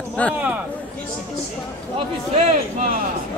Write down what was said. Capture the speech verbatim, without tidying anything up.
novecentos, mano.